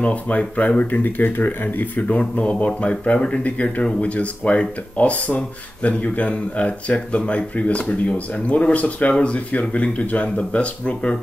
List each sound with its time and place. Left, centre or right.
0.0 s speech: left